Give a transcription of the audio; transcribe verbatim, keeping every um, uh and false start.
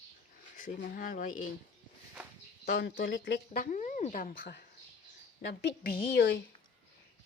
ซื้อมาห้าร้อยเอง ตอนตัวเล็กๆดำดำค่ะ ดำปิดบีเลย